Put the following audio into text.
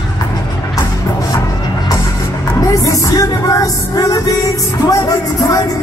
Miss Universe Philippines 2020.